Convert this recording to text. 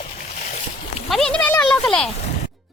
മതി, എന്റെ മേലെ വെള്ളമൊക്കെ.